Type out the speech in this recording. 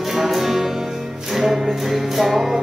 ไทย มันเป็นดินสอ